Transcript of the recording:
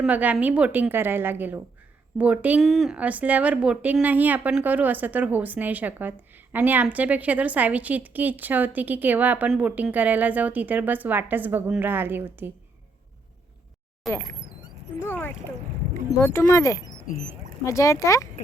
मग आम्ही बोटिंग करायला गेलो. बोटिंग असल्यावर बोटिंग नाही आपण करू असं तर होऊच नाही शकत. आणि आमच्यापेक्षा तर सावीची इतकी इच्छा होती की केव्हा आपण बोटिंग करायला जाऊ, ती तर बस वाटच बघून राहिली होती. बोटूमध्ये मजा येते.